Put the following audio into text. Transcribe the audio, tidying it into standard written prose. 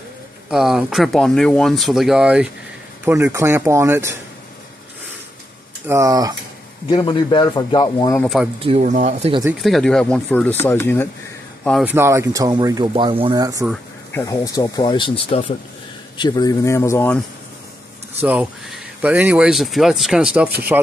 Crimp on new ones for the guy. Put a new clamp on it. Get him a new bat if I've got one. I don't know if I do or not. I think I do have one for this size unit. If not, I can tell him where he can go buy one at for at wholesale price and stuff at cheaper than even Amazon. So, but anyways, if you like this kind of stuff, subscribe.